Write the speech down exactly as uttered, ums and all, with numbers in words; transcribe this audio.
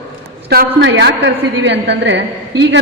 ಸ್ಟಾಫ್ನ ಯಾಕೆ ಕರೆಸಿದೀವಿ ಅಂತಂದ್ರೆ ಈಗ.